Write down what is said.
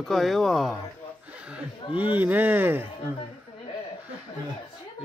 仲ええわ。いいね。